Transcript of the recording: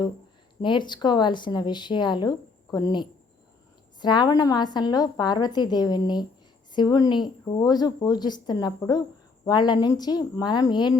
నేర్చుకోవాల్సిన విషయాలు కొన్ని. శ్రావణ మాసంలో పార్వతీదేవిని, శివుణ్ణి రోజు పూజిస్తున్నప్పుడు వాళ్ళ నుంచి మనం ఏం